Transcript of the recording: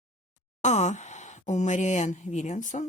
А у Маріен Вільямсон.